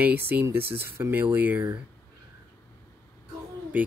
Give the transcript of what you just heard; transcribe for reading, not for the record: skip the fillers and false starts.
May seem this is familiar.